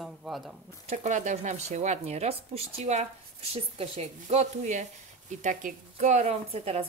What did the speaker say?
Wodą. Czekolada już nam się ładnie rozpuściła, wszystko się gotuje i takie gorące teraz.